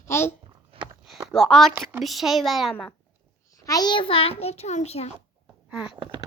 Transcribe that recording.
Hey. Ve artık bir şey veremem. Hayır, farklı komşu. Ha.